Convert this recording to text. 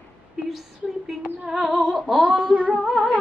He's sleeping now, all right.